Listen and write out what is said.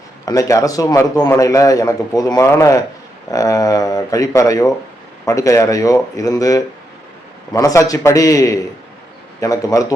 அன்னைக்கு அரசு மருத்துவமனையில் எனக்கு போதுமான கழிப்பறையோ படுக்கை அறையோ இருந்து மனசாட்சிப்படி எனக்கு மருத்துவம்.